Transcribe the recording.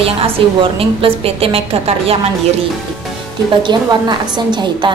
Yang asli warning plus PT Megakarya Mandiri. Di bagian warna aksen jahitan.